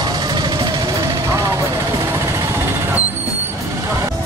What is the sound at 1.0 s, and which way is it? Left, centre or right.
Vehicle, right.